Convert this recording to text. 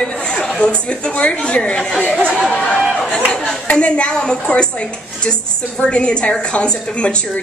Books with the word urine in it. And then now I'm, of course, like, just subverting the entire concept of mature.